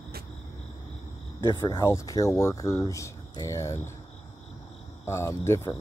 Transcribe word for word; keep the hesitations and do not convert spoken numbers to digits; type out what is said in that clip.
Different healthcare workers and um, different